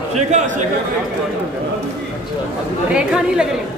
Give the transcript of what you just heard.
शेखा, शेखा। रेखा नहीं लग रही।